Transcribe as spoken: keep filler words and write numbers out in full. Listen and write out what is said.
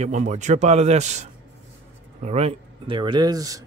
Get one more drip out of this. All right, there it is.